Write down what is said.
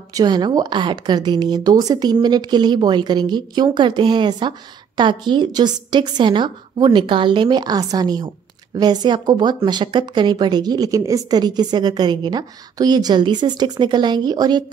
जो है ना वो ऐड कर देनी है। 2 से 3 मिनट के लिए ही बॉईल करेंगे। क्यों करते हैं ऐसा? ताकि जो स्टिक्स है ना वो निकालने में आसानी हो। वैसे आपको बहुत मशक्क़त करनी पड़ेगी, लेकिन इस तरीके से अगर करेंगे ना तो ये जल्दी से स्टिक्स निकल आएंगी और ये।